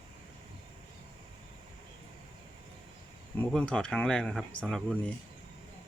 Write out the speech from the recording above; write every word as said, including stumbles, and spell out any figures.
ผมเพิ่งถอดครั้งแรกนะครับสำหรับรุ่นนี้